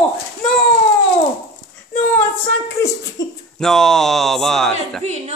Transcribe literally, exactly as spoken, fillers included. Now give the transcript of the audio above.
No! No, il San Crispino! No, basta.